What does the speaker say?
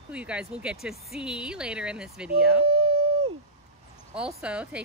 who you guys will get to see later in this video. Woo! Also,